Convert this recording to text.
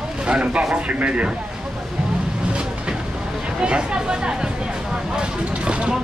来200块先买者。